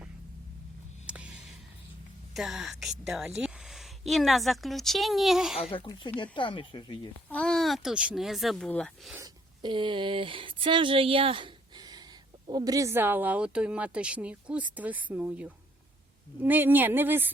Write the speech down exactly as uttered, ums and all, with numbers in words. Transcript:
Так, далі. І на заключення. А заключення там ще ж є. А, точно, я забула. Е, Це вже я обрізала отой маточний куст весною. Не, ні, не весною.